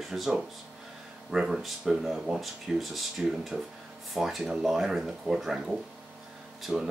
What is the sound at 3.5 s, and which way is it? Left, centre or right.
Speech, centre.